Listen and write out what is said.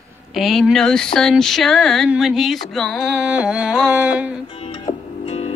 Ain't no sunshine when he's gone.